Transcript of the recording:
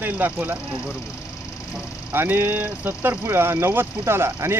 दाखवला. बरोबर. आणि 70 फूट, 90 फुटाला आणि.